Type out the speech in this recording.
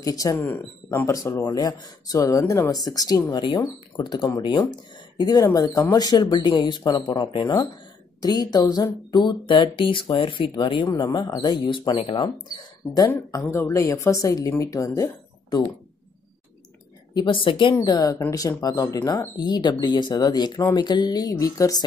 Kitchen number சொல்லுவோம் இல்லையா? So அது வந்து நம்ம 16 வரையும் கொடுத்துக்க முடியும். இதுவே நம்ம அது கமர்ஷியல் பில்டிங்கை யூஸ் பண்ண போகிறோம் அப்படின்னா 3230 ஸ்கொயர் ஃபீட் வரையும் நம்ம அதை யூஸ் பண்ணிக்கலாம். தென் அங்கே உள்ள எஃப்எஸ்ஐ லிமிட் வந்து 2. இப்போ செகண்ட் கண்டிஷன் பார்த்தோம் அப்படின்னா இடபிள்யூஎஸ், அதாவது எக்கனாமிக்கல்லி வீக்கர்.